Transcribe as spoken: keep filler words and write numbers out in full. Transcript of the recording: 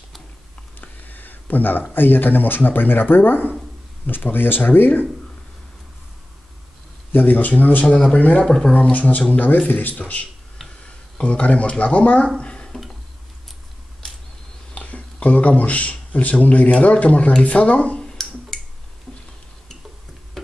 Pues nada, ahí ya tenemos una primera prueba, nos podría servir. Ya digo, si no nos sale la primera, pues probamos una segunda vez y listos. Colocaremos la goma, colocamos el segundo aireador que hemos realizado.